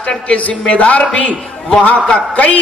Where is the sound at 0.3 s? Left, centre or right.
Left.